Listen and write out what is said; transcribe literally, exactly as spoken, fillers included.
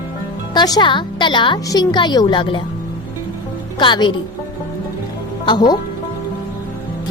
तशा त्याला शिंका येऊ लागल्या. कावेरी, अहो.